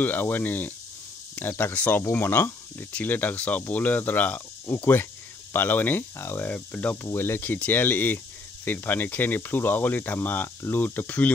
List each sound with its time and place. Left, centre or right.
0.0 s speech: left
7.1 s speech: left